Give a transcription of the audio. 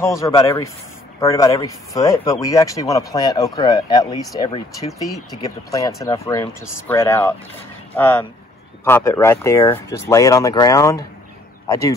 Holes are buried about every foot, but we actually want to plant okra at least every 2 feet to give the plants enough room to spread out. You pop it right there, just lay it on the ground. I do